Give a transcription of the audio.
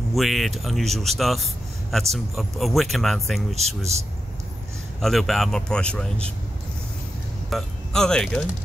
Weird, unusual stuff. Had a Wickerman thing, which was a little bit out of my price range. But oh, there you go.